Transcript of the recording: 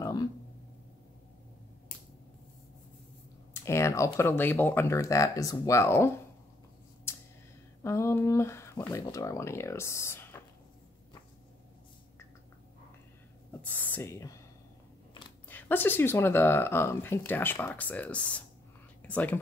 And I'll put a label under that as well. What label do I want to use? Let's see. Let's just use one of the pink dash boxes because I can